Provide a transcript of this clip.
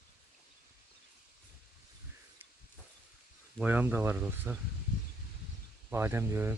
Boyam da var dostlar. Badem diyor.